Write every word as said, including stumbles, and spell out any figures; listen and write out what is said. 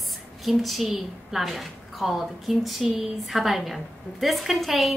Kimchi ramen called kimchi sabalmyeon. This contains